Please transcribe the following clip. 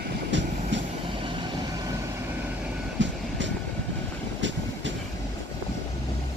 (no speech)